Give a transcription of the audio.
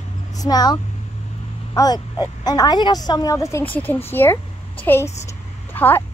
Smell. And Isaac has to tell me all the things he can hear, taste, touch.